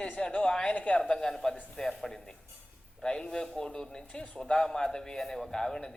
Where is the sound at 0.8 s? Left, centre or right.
Left.